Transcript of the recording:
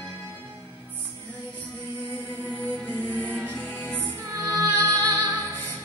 Se hai fede, chissà.